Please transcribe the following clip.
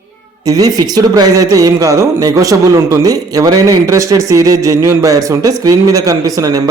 ఇది fixed price అయితే ఏం కాదు, నెగోషియబుల్ ఉంటుంది. ఎవరైనా interested, serious, genuine buyers ఉంటే స్క్రీన్ మీద కనిపిస్తున్న నెంబర్.